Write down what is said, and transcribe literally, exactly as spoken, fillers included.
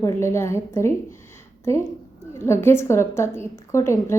पडलेले आहेत तरी ते लगेच करपतात, इतकं टेम्परेचर.